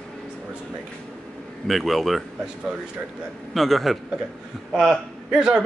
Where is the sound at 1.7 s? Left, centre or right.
Centre.